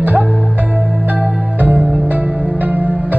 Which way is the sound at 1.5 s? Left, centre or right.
Right.